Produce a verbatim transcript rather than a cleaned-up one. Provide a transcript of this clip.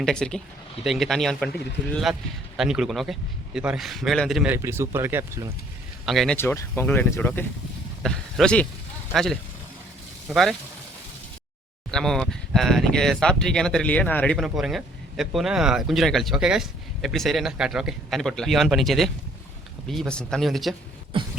சின்டெக்ஸ் இருக்கு. இதை இங்கே தண்ணி ஆன் பண்ணிட்டு இது ஃபுல்லாக தண்ணி கொடுக்கணும். ஓகே, இது பாருங்க, மேலே வந்துட்டு மேலே இப்படி சூப்பராக இருக்கே அப்படி சொல்லுங்கள். அங்கே N H road, Pongal N H road. Okay Rosie, ஆ சொல்லு, இங்கே பாரு. நம்ம நீங்கள் சாப்பிட்ருக்கேன்னு தெரியலையே, நான் ரெடி பண்ண போகிறேங்க. எப்போனா கொஞ்ச நேரம் கழிச்சு. ஓகே கைஸ், எப்படி செய்கிறேன் என்ன காட்டுறேன். ஓகே, தண்ணி போட்டல ஆன் பண்ணிச்சது. அப்படியே பஸ் தண்ணி வந்துச்சு.